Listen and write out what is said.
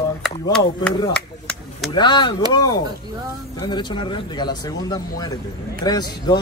Activado, perra. ¡Jurado! Tienen derecho a una réplica, la segunda muerte. 3, 2.